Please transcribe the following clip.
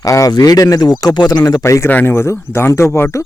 ఆ వేడి అనేది ఉక్కపోతన అనేది పైకి రానివ్వదు. దాంతోపాటు.